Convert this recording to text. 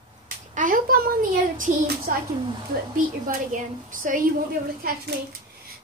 I hope I'm on the other team so I can beat your butt again, so you won't be able to catch me.